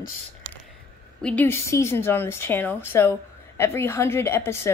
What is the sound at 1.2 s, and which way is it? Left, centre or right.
Speech, centre.